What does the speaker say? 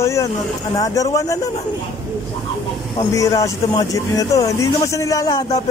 Yun, another one na naman. Pambira kasi itong mga jeepney na to. Hindi naman siya nilalahad.